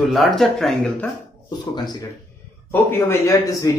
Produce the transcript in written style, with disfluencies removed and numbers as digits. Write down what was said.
Larger triangle था उसको consider. Hope you have enjoyed this video.